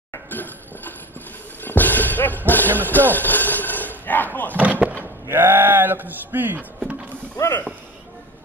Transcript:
Come on, Kim, let's go. Yeah, come on. Yeah, look at the speed. Run it.